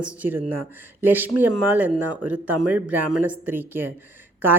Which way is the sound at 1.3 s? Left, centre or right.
Right.